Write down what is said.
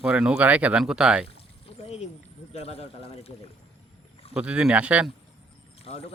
পরে নৌকা রাইখা যান কোথায়? প্রতিদিনই আসেন?